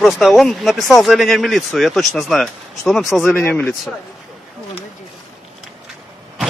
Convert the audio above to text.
Просто он написал заявление в милицию, я точно знаю, что он написал заявление в милицию. Вон, иди.